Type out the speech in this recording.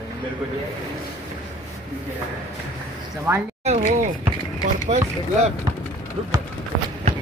मेरे को नहीं। हो पर्पस ब्लैक।